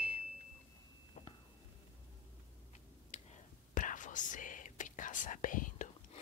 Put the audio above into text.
Pra você ficar sabendo.